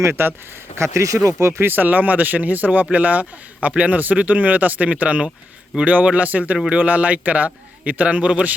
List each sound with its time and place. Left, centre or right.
0.0 s speech: right
0.9 s speech: right
1.4 s speech: right
1.6 s speech: right